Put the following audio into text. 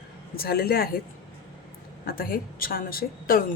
झालेले आहेत. आता हे छान असे तळून.